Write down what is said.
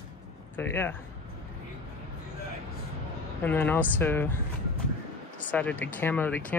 But yeah. And then also decided to camo the